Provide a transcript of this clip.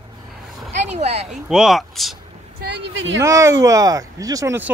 Anyway. What? Turn your video No, you just want to talk.